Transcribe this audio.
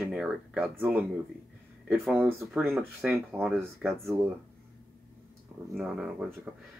Generic Godzilla movie. It follows the pretty much same plot as Godzilla. No, what is it called?